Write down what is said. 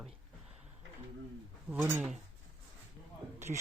Вони.